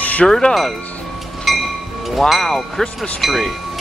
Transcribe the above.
Sure does. Wow, Christmas tree.